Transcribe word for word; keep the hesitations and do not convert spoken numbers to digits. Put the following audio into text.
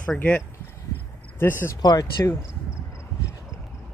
Forget, this is part two.